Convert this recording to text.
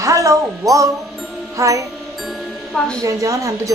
Halo, wow, hai. Ini jangan-jangan hantu.